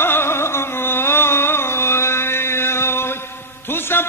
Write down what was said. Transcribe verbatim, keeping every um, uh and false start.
تو.